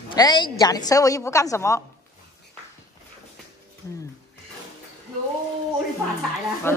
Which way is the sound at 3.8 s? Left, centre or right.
Centre.